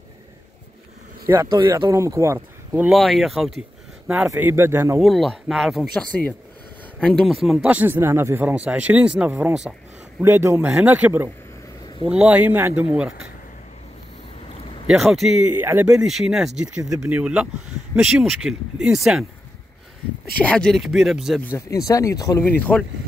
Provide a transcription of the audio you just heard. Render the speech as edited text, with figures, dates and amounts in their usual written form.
يعطونهم كوارط. والله يا خوتي نعرف عباد هنا، والله نعرفهم شخصيا، عندهم 18 سنة هنا في فرنسا، 20 سنة في فرنسا، ولادهم هنا كبروا، والله ما عندهم ورق. يا خوتي على بالي شي ناس تجي تكذبني ولا ماشي مشكل، الإنسان ماشي حاجة اللي كبيرة بزاف بزاف، إنسان يدخل وين يدخل.